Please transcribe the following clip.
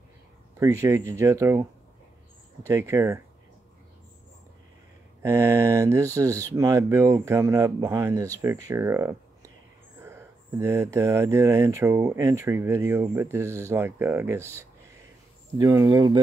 Appreciate you, Jethrow. Take care. And this is my build coming up behind this picture. That I did an intro entry video, but this is like, I guess, doing a little bit.